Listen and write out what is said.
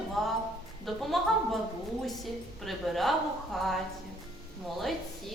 Допомагав бабусі, прибирав у хаті. Молодці.